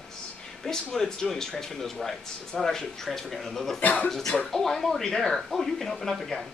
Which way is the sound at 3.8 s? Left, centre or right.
Left.